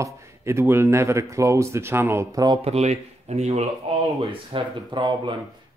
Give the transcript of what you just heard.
It will never close the channel properly, and you will always have the problem.